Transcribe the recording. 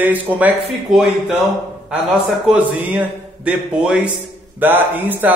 Como é que ficou então a nossa cozinha depois da instalação.